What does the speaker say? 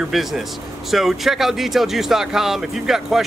Your business. So check out detailjuice.com. If you've got questions,